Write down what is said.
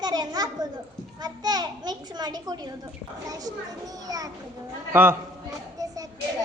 ಸಕ್ಕರೆಯನ್ನು ಹಾಕುದು, ಮತ್ತೆ ಮಿಕ್ಸ್ ಮಾಡಿ ಕುಡಿಯುವುದು. ಫಸ್ಟ್ ನೀರು ಹಾಕುದು. ಮತ್ತೆ ಸಕ್ಕರೆ.